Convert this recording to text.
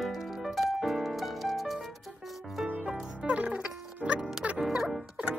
(no speech)